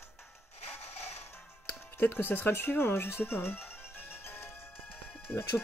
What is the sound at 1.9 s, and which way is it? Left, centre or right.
Speech, left.